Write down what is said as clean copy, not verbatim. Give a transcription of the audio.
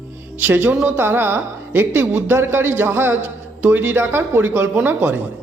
সেজন্য তারা একটি উদ্ধারকারী জাহাজ তৈরি রাখার পরিকল্পনা করে।